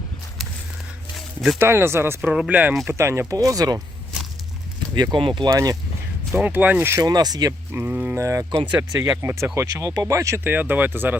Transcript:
Детально зараз проробляємо питання по озеру. В якому плані? В тому плані, що у нас є концепція, як ми це хочемо побачити. Я давайте зараз.